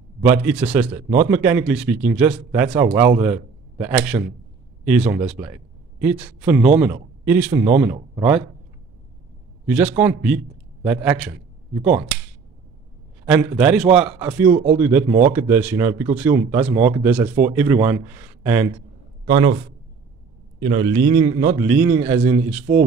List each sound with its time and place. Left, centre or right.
0.2 s a man's voice: centre
9.7 s a man's voice: centre
13.2 s a man's voice: centre
20.5 s speech: centre